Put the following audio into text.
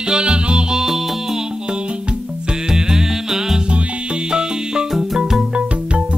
Jolo no.